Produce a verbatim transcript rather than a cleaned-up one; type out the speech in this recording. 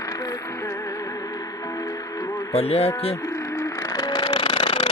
Поляки.